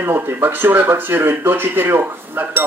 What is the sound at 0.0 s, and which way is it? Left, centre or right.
Speech, right.